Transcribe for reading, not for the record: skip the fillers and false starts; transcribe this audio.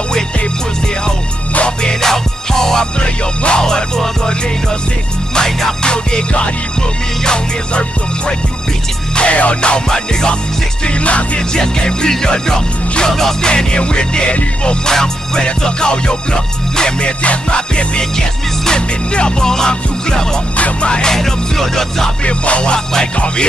With they pussy hoe, bumping out hard, I play your part for the Nina 6. Might not feel that God, he put me on this earth to break you bitches. Hell no, my nigga. 16 lines, it just can't be enough. Killer standing with that evil frown, ready to call your bluff. Let me test my pimpin', catch me slipping. Never, I'm too clever. Flip my head up to the top before I spank off.